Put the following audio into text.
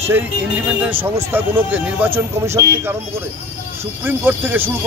সেই ইন্ডিপেন্ডেন্ট সংস্থাগুলোকে নির্বাচন কমিশন থেকে আরম্ভ করে সুপ্রিম কোর্ট থেকে শুরু করে।